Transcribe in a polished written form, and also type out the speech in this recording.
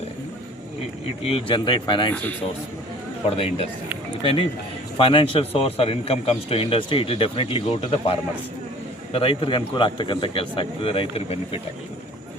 It will generate financial source for the industry. If any financial source or income comes to industry, it will definitely go to the farmers. ರೈತರಿಗೆ ಅನುಕೂಲ ಆಗ್ತಕ್ಕಂಥ ಕೆಲಸ ಆಗ್ತದೆ, ರೈತರಿಗೆ benefit ಆಗ್ತದೆ.